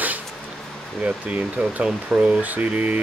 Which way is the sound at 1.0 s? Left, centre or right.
Right.